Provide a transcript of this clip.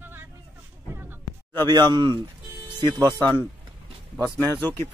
अभी हम शीत बस में है जो कि।